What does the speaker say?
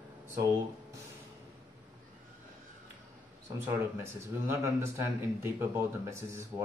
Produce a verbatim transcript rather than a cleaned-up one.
So some sort of message. We will not understand in deep about the messages. What.